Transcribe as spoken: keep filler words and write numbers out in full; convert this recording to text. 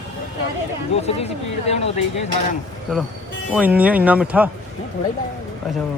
دو سو دی سپیڈ تے ہن اوہ دئی جائی ساریاں نوں۔ چلو، اوہ اینی اینا مٹھا۔ تھوڑا ہی پایا۔ اچھا۔